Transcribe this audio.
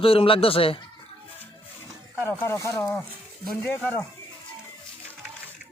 তো এরকম লাগতেছে। কারো কারো কারো বন্ধে কারো।